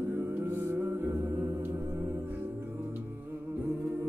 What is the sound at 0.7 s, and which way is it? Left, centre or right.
Music, right.